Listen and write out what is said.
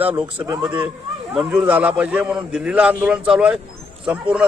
लोकसभेमध्ये मंजूर झाला पाहिजे म्हणून दिल्लीला आंदोलन चालू आहे. संपूर्ण.